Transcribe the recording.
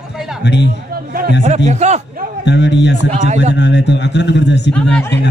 आणि यासाठी तळवाडी या संघाच्या मैदानात आलाय तो 11 नंबर जर्सी प्रदान केला.